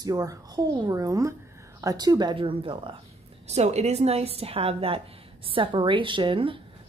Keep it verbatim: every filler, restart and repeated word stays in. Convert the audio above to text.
Your whole room a two-bedroom villa. So it is nice to have that separation.